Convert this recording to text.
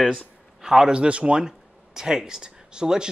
Is how does this one taste? So let's just